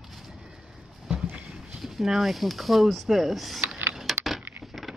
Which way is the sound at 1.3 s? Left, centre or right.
Right.